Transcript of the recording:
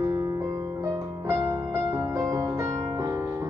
(no speech)